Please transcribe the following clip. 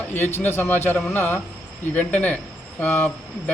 ఏ చిన్న సమాచారం ఉన్నా ఈ వెంటనే.